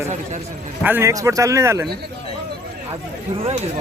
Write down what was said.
अजून एक्सपोर्ट चालू नाही झालं ना?